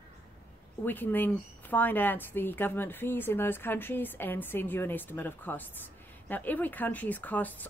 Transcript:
We can then find out the government fees in those countries and send you an estimate of costs. Now, every country's costs